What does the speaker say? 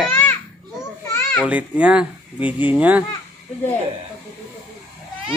Kulitnya, bijinya. Gede.